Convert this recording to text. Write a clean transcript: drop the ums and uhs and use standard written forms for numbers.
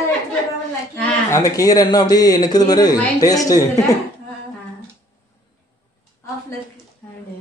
அந்த கீரை என்ன அப்படி நிக்குது பாரு, டேஸ்ட். ஆஃப்ல இருக்கு.